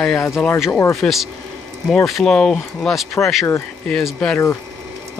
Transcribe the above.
The larger orifice, more flow, less pressure is better.